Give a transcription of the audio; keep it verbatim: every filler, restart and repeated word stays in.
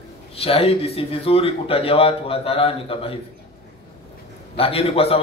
Shahidi, si vizuri kutaja watu hadharani kama hivi, lakini kwa sababu.